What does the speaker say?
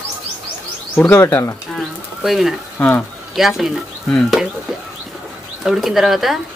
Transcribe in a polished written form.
ఉడకబెట్టాలా? పొయ్యి మీద, గ్యాస్ మీద. లేకపోతే ఉడికిన తర్వాత.